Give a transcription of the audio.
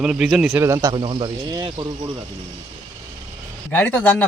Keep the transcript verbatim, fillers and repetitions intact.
মানে ব্রিজের নিচে বেজান তখন এখন বাড়ি। এ করুর করুর আছে। গাড়ি তো যান না।